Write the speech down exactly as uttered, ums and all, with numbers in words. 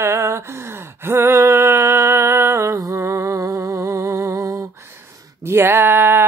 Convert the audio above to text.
Yeah.